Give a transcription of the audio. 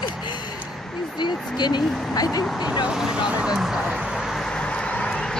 You see it's skinny. I think they know what $1 looks like.